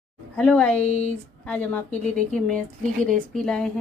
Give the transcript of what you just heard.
Hello guys, आज हम आपके लिए देखिए मछली की रेसिपी लाए हैं।